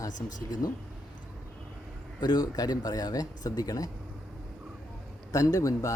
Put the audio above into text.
ആശംസിക്കുന്നു. ഒരു കാര്യം പറയാവേ, ശ്രദ്ധിക്കണേ. തന്റെ മുൻപാ.